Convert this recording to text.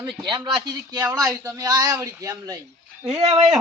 તમે જેમ રાખી હતી કેવડાવ્યું, તમે આયા વળી જેમ લઈ. એ ભાઈ.